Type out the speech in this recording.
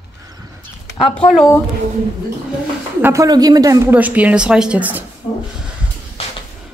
Apollo! Apollo, geh mit deinem Bruder spielen, das reicht jetzt.